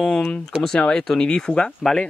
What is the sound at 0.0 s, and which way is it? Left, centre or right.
Speech, left.